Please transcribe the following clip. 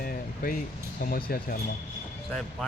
કઈ સમસ્યા છે હાલમાં? સાહેબ.